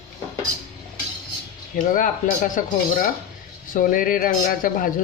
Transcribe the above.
हे बघा, आपलं कसं खोबरं सोनेरी रंगाचं भाजून.